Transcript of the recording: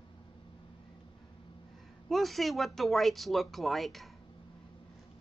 We'll see what the whites look like.